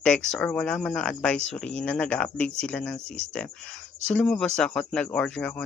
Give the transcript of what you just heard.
Text or wala man ng advisory na nag-update sila ng system. So lumabas ako at nag-order ako.